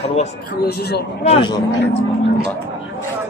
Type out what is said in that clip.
الوسط؟ خويا 2 وربع. 2 وربعين تبارك الله.